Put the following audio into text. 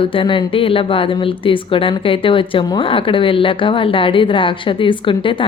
తాగుతానంటే ఇలా బాదం మిల్క్ తీసుకోవడానికి అయితే వచ్చాము. అక్కడ వెళ్ళాక వాళ్ళ డాడీ ద్రాక్ష తీసుకుంటే.